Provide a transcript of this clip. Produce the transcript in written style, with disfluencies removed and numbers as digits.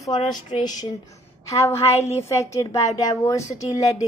Deforestation have highly affected biodiversity, leading.